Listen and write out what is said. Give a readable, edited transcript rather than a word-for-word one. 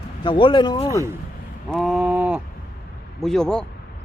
자, 원래는 뭐지 여보?